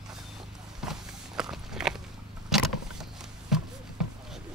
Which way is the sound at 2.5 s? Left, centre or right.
Centre.